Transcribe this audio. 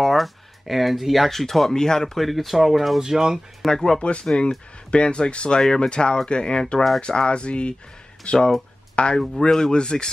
And he actually taught me how to play the guitar when I was young. And I grew up listening bands like Slayer, Metallica, Anthrax, Ozzy. So I really was